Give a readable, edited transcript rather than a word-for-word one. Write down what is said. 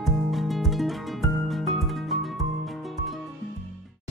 (no speech)